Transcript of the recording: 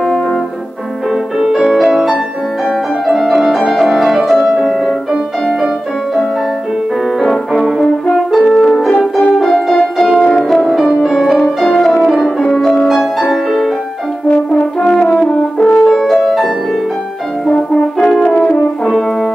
(no speech)